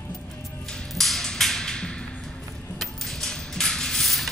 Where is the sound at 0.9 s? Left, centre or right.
Centre.